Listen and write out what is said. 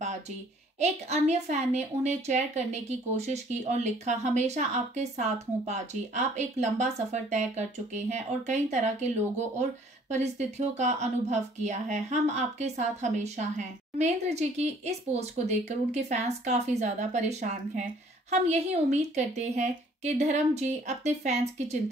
पाजी। एक अन्य फैन ने उन्हें चेयर करने की कोशिश की और लिखा, हमेशा आपके साथ हूँ पाजी, आप एक लंबा सफ़र तय कर चुके हैं और कई तरह के लोगों और परिस्थितियों का अनुभव किया है, हम आपके साथ हमेशा हैं। धर्मेंद्र जी की इस पोस्ट को देखकर उनके फैंस काफ़ी ज़्यादा परेशान हैं। हम यही उम्मीद करते हैं कि धर्म जी अपने फैंस की चिंता।